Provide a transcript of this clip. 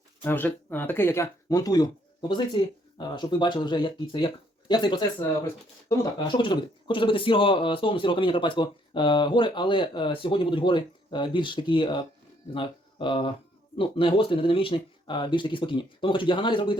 Вже таке, як я монтую композиції, щоб ви бачили вже, як цей процес происходить. Тому так, що хочу зробити? Хочу зробити з сірого стоуну, сірого каміння карпатського гори, але сьогодні будуть гори більш такі, не знаю, ну, не гострі, не динамічні, а більш такі спокійні. Тому хочу діагоналі зробити.